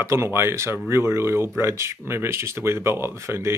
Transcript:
I don't know why, it's a really, really old bridge. Maybe it's just the way they built up the foundation.